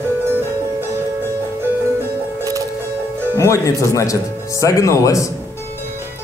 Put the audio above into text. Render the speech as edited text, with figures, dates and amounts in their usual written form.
Модница, значит, согнулась.